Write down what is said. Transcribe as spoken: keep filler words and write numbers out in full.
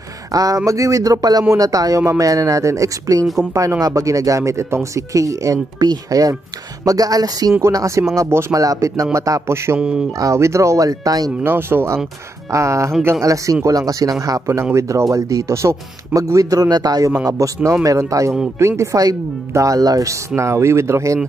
Uh, mag-withdraw pala muna tayo, mamaya na natin explain kung paano nga ba ginagamit itong si K N P. Ayan, mag-aalas singko na kasi mga boss, malapit nang matapos yung uh, withdrawal time, no? So ang uh, hanggang alas singko lang kasi ng hapon ang withdrawal dito. So mag-withdraw na tayo mga boss, no? Meron tayong twenty-five dollars na wi-withdrawin.